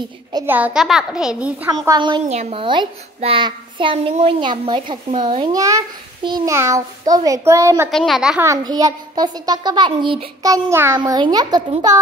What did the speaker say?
Bây giờ các bạn có thể đi tham quan ngôi nhà mới và xem những ngôi nhà mới thật mới nhá. Khi nào tôi về quê mà căn nhà đã hoàn thiện, tôi sẽ cho các bạn nhìn căn nhà mới nhất của chúng tôi.